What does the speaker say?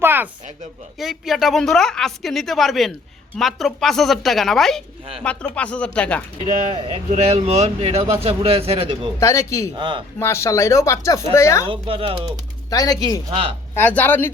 5। একদম 5। এই পিয়াটা বন্ধুরা আজকে নিতে পারবেন মাত্র 5000 টাকা না ভাই? হ্যাঁ। মাত্র 5000 টাকা। এটা এক জোড়া অ্যালমন্ড, এটাও বাচ্চা ফুটায় ছেড়ে দেবো। তাই নাকি? হ্যাঁ। মাশাআল্লাহ, এটাও বাচ্চা ফুটাইয়া হোক বা না হোক। তাই নাকি? হ্যাঁ। আর যারা নিতে